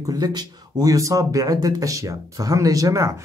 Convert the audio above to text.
ياكلكش ويصاب بعدة أشياء. فهمنا يا جماعة؟